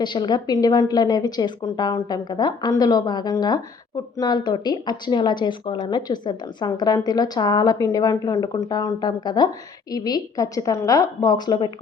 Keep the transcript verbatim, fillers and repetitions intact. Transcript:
స్పెషల్గా పిండి వంటలు అనేవి చేసుకుంటూ ఉంటాం కదా, అందులో భాగంగా పుట్నాలతోటి అచ్చుని ఎలా చేసుకోవాలన్నది చూసేద్దాం. సంక్రాంతిలో చాలా పిండి వంటలు వండుకుంటూ ఉంటాం కదా, ఇవి ఖచ్చితంగా బాక్స్లో పెట్టుకు.